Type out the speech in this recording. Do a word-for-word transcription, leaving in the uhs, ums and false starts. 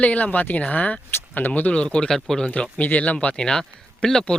பிள்ளைகள்லாம் பார்த்தீங்கன்னா அந்த முதுகில் ஒரு கோடு கருப்பு கோடு வந்துடும். மீதி எல்லாம் பார்த்தீங்கன்னா பிள்ளை.